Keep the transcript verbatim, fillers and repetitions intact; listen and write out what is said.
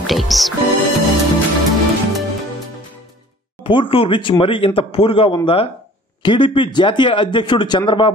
Updates. Poor to rich మరీ ఇంత పూర్గా ఉందా? టీడీపీ జాతీయ అధ్యక్షుడు చంద్రబాబు.